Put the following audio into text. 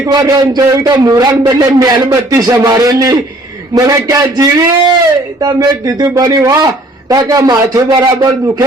વાર રહીને જોયું તો મુરાન બદલે મીણબત્તી સમારેલી. મને ક્યાં જીવી તમે કીધું બની વાહ, તો કે માથું બરાબર દુખે.